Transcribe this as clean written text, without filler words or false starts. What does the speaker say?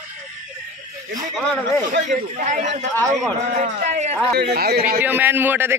ଆଉ video man ମୁହଁଟା।